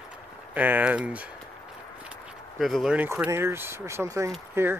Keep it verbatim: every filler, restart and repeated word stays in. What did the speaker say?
And we have the learning coordinators or something here.